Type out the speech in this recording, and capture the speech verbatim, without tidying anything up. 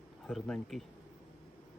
Гарненький.